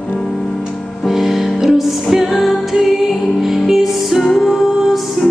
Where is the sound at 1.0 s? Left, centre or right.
Centre.